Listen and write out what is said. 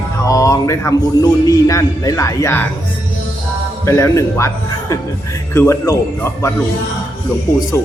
ทองได้ทำบุญนู่นนี่นั่นหลาย ๆ อย่าง ไปแล้วหนึ่งวัด คือวัดโหลมเนาะวัดหลวงปู่สุ